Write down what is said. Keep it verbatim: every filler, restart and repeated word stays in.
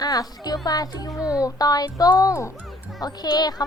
อ่ะ skill ไฟ skill หมู่ต่อยตุ้ง โอเคเขา